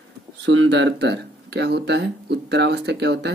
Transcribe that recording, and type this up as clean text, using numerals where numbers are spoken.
सुंदरतर। क्या होता है? उत्तरावस्था क्या होता है?